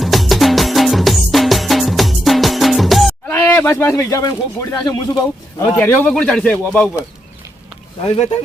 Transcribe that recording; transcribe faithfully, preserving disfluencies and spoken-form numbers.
અલા એ બસ બસ, બીજા ભાઈ ખૂબ ફોડી નાખ્યો. હું શું કહું, હવે કેરીઓ ઉપર કોણ ચડશે? ઓબા ઉપર? તમે.